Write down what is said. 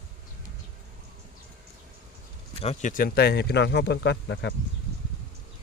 เอาขีดเส้นใต้ให้พี่น้องเฮาเบิ่งก่อนนะครับ